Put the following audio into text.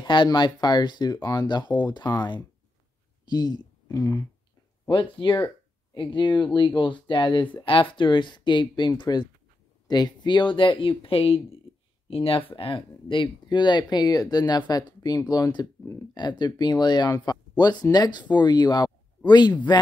Had my firesuit on the whole time. What's your new legal status after escaping prison? They feel that you paid enough. They feel that I paid enough after being blown to, after being laid on fire. What's next for you? Revenge.